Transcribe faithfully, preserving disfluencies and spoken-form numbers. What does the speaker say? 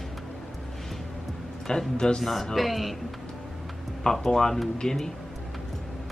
That does not help. Spain. Papua New Guinea.